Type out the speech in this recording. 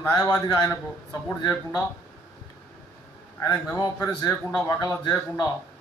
న్యాయవాదిగా ఆయనకు సపోర్ట్ చేయకుండా, ఆయనకు మెమో అప్పీరెన్స్ చేయకుండా, వకాలత్ చేయకుండా.